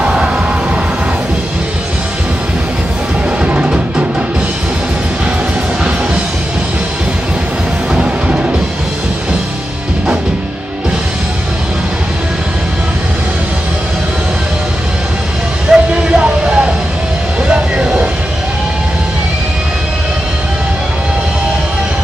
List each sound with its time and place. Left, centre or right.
0.0 s music: right
3.4 s music: right
8.0 s music: right
15.7 s a sound: centre
17.5 s vehicle: right